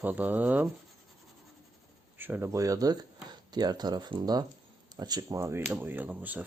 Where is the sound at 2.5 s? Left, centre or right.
Right.